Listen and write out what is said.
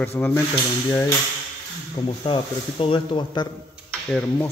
Personalmente se lo envié a ella como estaba, pero aquí todo esto va a estar hermoso.